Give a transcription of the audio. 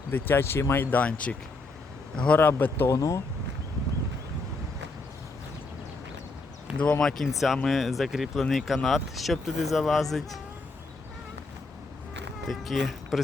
Дитячий майданчик. Гора бетону. Двома кінцями закріплений канат, щоб туди залазить. Такі.